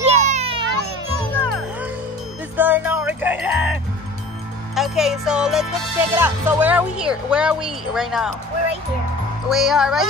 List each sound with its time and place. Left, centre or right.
0.0 s a sound: centre
2.5 s music: centre
4.7 s music: centre
9.5 s music: centre